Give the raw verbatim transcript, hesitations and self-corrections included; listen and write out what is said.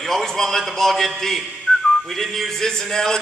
You always want to let the ball get deep. We didn't use this analogy.